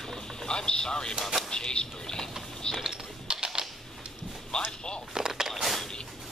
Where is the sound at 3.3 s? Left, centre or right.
Right.